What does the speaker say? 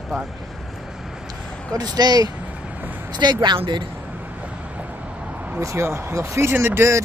But got to stay grounded with your feet in the dirt.